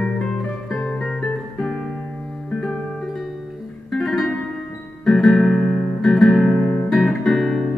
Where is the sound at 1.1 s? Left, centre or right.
Centre.